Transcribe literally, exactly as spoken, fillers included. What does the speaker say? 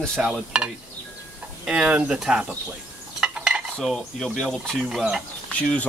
The salad plate and the tapa plate. So you'll be able to uh, choose.